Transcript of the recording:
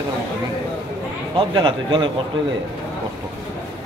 সব জায়গাতে জলের কষ্ট হলে কষ্ট।